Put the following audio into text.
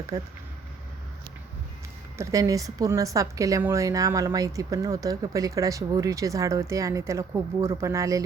शकत. तर त्यांनी पूर्ण साफ केल्यामुळे ना आम्हाला माहिती पण नव्हतं की पलीकडे असे बोरीचे झाड होते आणि त्याला खूप बोर पण आलेले.